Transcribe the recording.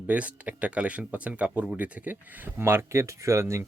Best একটা collection পাচ্ছেন কাপড় বিডি থেকে, মার্কেট চ্যালেঞ্জিং।